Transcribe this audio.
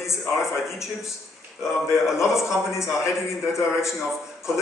RFID chips. There are a lot of companies are heading in that direction of